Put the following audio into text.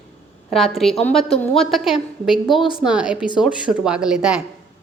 ರಾತ್ರಿ 9:30ಕ್ಕೆ big ಬಾಸ್ನ episode ಶುರುವಾಗಲಿದೆ.